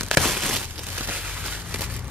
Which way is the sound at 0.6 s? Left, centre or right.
Right.